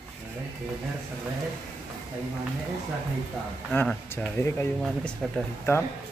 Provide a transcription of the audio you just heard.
Jahe, bener, serai, kayu manis, lada hitam. Nah, jahe, kayu manis, lada hitam.